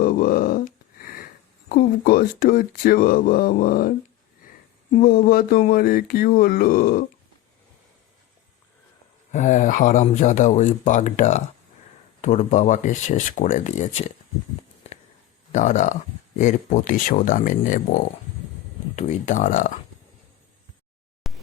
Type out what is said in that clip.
বাবা, খুব কষ্ট হচ্ছে বাবা আমার। বাবা, তোমার এ কি হলো? হ্যাঁ হারামজাদা, ওই বাঘটা তোর বাবাকে শেষ করে দিয়েছে। দাঁড়া, এর প্রতিশোধ আমি নেব, তুই দাঁড়া।